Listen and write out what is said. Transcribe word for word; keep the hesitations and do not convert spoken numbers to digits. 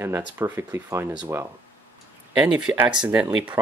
And that's perfectly fine as well. And if you accidentally